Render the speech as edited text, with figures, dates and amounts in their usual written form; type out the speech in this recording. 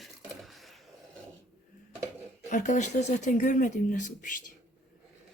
Arkadaşlar zaten görmedim nasıl pişti.